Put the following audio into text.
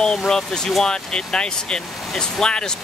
Foam roof is you want it nice and as flat as